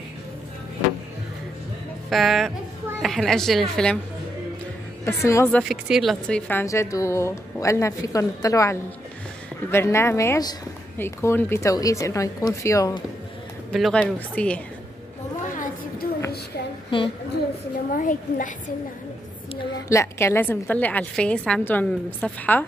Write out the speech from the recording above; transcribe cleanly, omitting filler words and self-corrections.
فرح نأجل الفيلم. بس الموظف كتير لطيف عن جد، وقالنا فيكم تطلعوا على البرنامج يكون بتوقيت انه يكون فيه باللغة الروسية. ماما عاد بدون كان بدون سينما هيك نحسن عن السينما. لا، كان لازم نطلع على الفيس، عندهم صفحة.